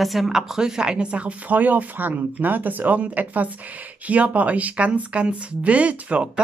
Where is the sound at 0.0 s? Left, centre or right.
Centre; by 1.3 s right.